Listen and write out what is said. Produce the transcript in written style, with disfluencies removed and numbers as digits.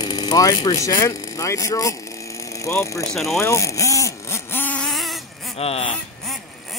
5% nitro, 12% oil.